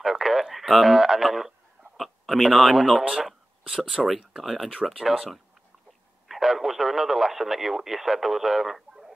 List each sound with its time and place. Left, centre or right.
0.0 s speech: centre
3.6 s speech: centre
4.4 s speech: centre